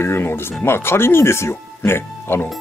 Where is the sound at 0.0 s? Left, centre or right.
Left.